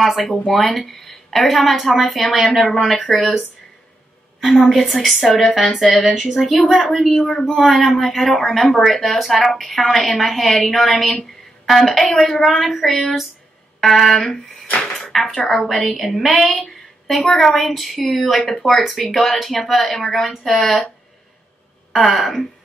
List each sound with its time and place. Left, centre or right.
0.0 s a woman's voice: centre
6.9 s a woman's voice: centre
7.9 s a woman's voice: centre
14.3 s speech: centre
15.0 s dishes: centre
15.3 s a woman's voice: left
15.6 s a woman's voice: centre
21.9 s a woman's voice: centre